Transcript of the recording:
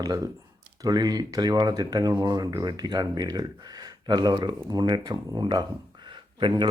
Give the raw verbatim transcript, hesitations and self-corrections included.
நல்லது. தொழில் தெளிவான திட்டங்கள் மூலம் இன்று வெற்றி காண்பீர்கள். நல்ல ஒரு முன்னேற்றம் உண்டாகும். பெண்கள்.